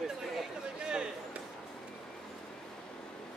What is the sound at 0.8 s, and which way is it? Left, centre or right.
Speech, right.